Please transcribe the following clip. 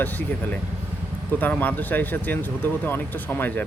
শিখে ফেলে। তো তারা মাদ্রাসায় এসে চেঞ্জ হতে হতে অনেকটা সময় যায়।